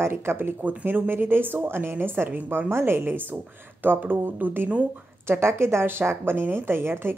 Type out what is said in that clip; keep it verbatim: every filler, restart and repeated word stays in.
બારીક કાપેલી કોથમીર ઉમેરી દઈશું અને એને સર્વિંગ બાઉલમાં લઈ લઈશું. તો આપણું દૂધીનું ચટાકેદાર શાક બનીને તૈયાર થઈ.